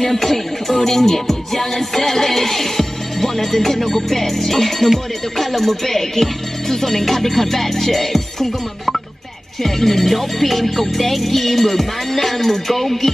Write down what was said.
Pink, 우린 예쁘장한 savage. 원하던 대놓고 뺐지. 너 뭐래도 칼로 무배기. 두 손엔 가득한 bad chicks. 궁금하면 해봐 fact check. 눈 높임 꼭대기 물 만난 물고기.